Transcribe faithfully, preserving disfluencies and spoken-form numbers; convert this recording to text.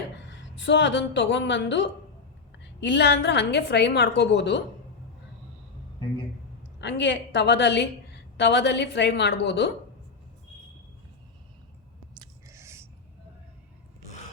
So ಅದನ್ನು ತೊಗೊಂಬಂದು, ಇಲ್ಲ ಅಂದ್ರೆ ಹಾಗೆ ಫ್ರೈ ಮಾಡ್ಕೋಬೋದು. ಹೆಂಗೆ? ಹಂಗೆ ತವದಲ್ಲಿ ತವದಲ್ಲಿ ಫ್ರೈ ಮಾಡ್ಬೋದು.